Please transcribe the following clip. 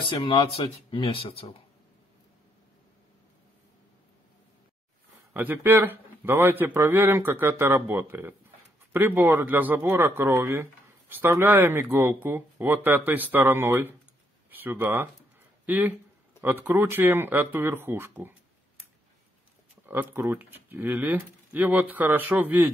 17 месяцев. А теперь давайте проверим, как это работает. В прибор для забора крови вставляем иголку вот этой стороной сюда и откручиваем эту верхушку. Открутили. И вот хорошо видно.